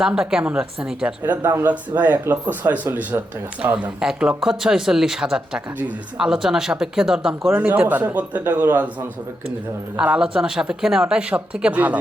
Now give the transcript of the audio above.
দামটা কেমন রাখছেন এটার? এটার দাম রাখছি ভাই 1,46,000 টাকা চাওয়া দাম। 1,46,000 টাকা। জি। আলোচনা সাপেক্ষে দরদাম করে নিতে পারবে। প্রত্যেকটা গরু আলোচনা সাপেক্ষে নিতে পারবে। আর আলোচনা সাপেক্ষে নেওয়াটাই সব থেকে ভালো।